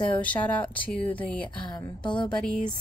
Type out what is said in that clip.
So shout out to the Bolo Buddies.